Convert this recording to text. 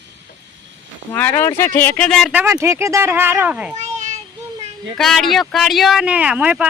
મારો છે ઠેકેદાર, તમે ઠેકેદાર હારો હે. કાઢ્યો કાઢ્યો ને અમે.